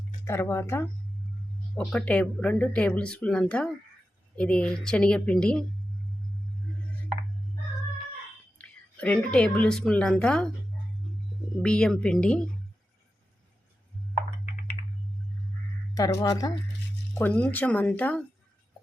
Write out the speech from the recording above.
తర్వాత 2 టేబుల్ స్పూన్లంతా ఇది శనగపిండి, 2 టేబుల్ స్పూన్లంతా బియ్యం పిండి, తర్వాత కొంచెం అంతా.